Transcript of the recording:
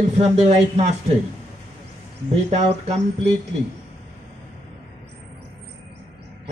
From the right nostril. Breathe out completely.